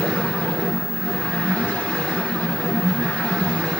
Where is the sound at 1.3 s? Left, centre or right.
Centre.